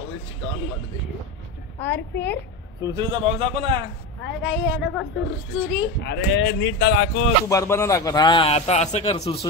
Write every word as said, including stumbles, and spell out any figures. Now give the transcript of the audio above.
और फिर सुरसुरीचा बॉक्स दाखव ना. और गाइस, ये देखो सुरसुरी. अरे, नीट दाखव तू, बरोबर ना दाखव. हा, आता असं कर सुरसुरी.